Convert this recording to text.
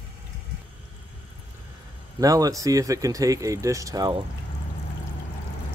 Now let's see if it can take a dish towel.